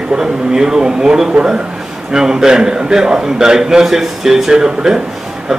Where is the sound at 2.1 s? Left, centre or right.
Centre.